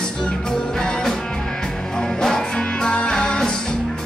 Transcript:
But I walk for miles.